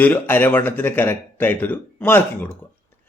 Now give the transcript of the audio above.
ഒരു അരവണ്ണത്തിന് കറക്റ്റായിട്ടൊരു മാർക്കിംഗ് കൊടുക്കുക.